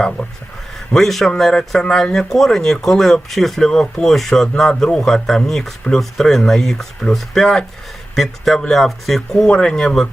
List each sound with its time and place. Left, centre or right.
0.2 s speech: left
0.9 s speech: centre